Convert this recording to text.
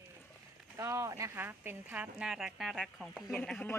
ก็นะคะเป็นภาพน่ารักน่ารักของพี่เย็นนะคะ